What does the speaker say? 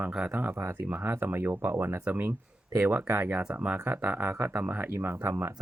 Gāthaṃ abhāsi: Mahāsamayo pavanasmiṃ, devakāyā samāgatā, āgatamha imaṃ